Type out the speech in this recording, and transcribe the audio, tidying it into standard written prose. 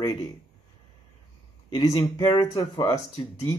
Ready. It is imperative for us to